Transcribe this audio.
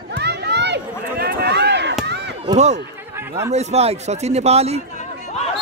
ओहो, राम्रो स्पाइक सचिन नेपाली।